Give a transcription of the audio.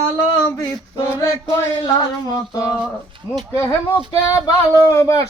ভালো, ভিতরে কয়লার মতো। মুখে মুখে ভালোবাসা।